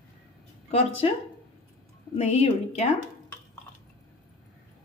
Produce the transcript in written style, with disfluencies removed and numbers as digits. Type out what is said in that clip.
കുറച്ച് നെയ്യ് ഒഴിക്കാം.